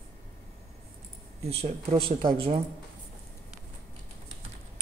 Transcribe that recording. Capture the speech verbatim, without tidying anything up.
Jeszcze proszę także.